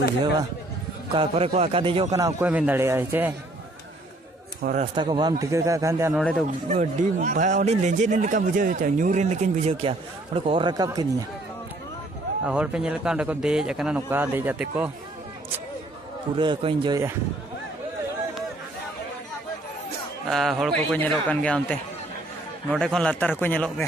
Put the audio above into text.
ᱵᱩᱡᱷᱟᱹᱣᱟ᱾ ᱚᱠᱟ ᱠᱚᱨᱮ ᱠᱚ ᱟᱠᱟ ᱫᱮᱡᱚᱜ ᱠᱟᱱᱟ, ᱚᱠᱚᱭ ᱢᱮᱱ ᱫᱟᱲᱮᱭᱟᱜᱼᱟᱭ ᱪᱮ? ᱨᱟᱥᱛᱟ ᱠᱚ ᱵᱟᱢ ᱴᱷᱤᱠᱟᱹ ᱠᱟᱜ ᱠᱷᱟᱱ ᱫᱚ ᱱᱚᱰᱮ ᱫᱚ ᱟᱹᱰᱤ ᱟᱹᱰᱤ ᱞᱮᱸᱡᱮᱫ ᱮᱱ ᱞᱮᱠᱟ ᱵᱩᱡᱷᱟᱹᱣ ᱠᱮᱜᱼᱟ, ᱧᱩᱨ ᱮᱱ ᱞᱮᱠᱟᱧ ᱵᱩᱡᱷᱟᱹᱣ ᱠᱮᱜᱼᱟ᱾ ᱚᱸᱰᱮ ᱠᱚ ᱚᱨ ᱨᱟᱠᱟᱵ ᱠᱤᱫᱤᱧᱟ᱾ ᱟᱨ ᱦᱚᱲ ᱯᱮ ᱧᱮᱞ ᱠᱚᱣᱟ, ᱚᱸᱰᱮ ᱠᱚ ᱫᱮᱡ ᱟᱠᱟᱱᱟ, ᱱᱚᱝᱠᱟ ᱫᱮᱡ ᱟᱛᱮ ᱠᱚ ᱯᱩᱨᱟᱹ ᱠᱚ ᱤᱱᱡᱚᱭᱮᱜᱼᱟ᱾ ᱟᱨ ᱦᱚᱲ ᱠᱚᱠᱚ ᱧᱮᱞᱚᱜ ᱠᱟᱱ ᱜᱮᱭᱟ ᱚᱱᱛᱮ, ᱱᱚᱰᱮ ᱠᱷᱚᱱ ᱞᱟᱛᱟᱨ ᱦᱚᱸᱠᱚ ᱧᱮᱞᱚᱜ ᱜᱮᱭᱟ᱾